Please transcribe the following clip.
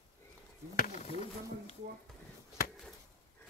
지금도 뭐 겨울 장갑 입고 와?